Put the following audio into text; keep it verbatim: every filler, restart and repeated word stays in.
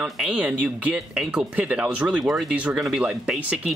And you get ankle pivot. I was really worried these were going to be like basic-y.